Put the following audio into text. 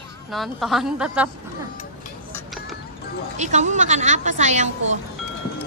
Nonton tetap. Ih, kamu makan apa sayangku?